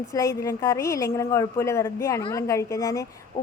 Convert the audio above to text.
മനസ്സിലായി. ഇതിലും കറി ഇല്ലെങ്കിലും കുഴപ്പമില്ല, വെറുതെ ആണെങ്കിലും കഴിക്കാം. ഞാൻ.